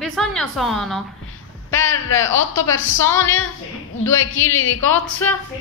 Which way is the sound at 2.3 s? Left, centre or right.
Left.